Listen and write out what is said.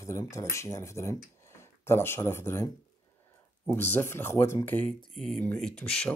درهم حتى 20,000 درهم حتى 10,000 درهم. وبزاف الأخواتم كيتمشاو.